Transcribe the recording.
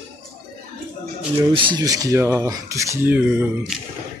Il y a aussi tout ce qui est.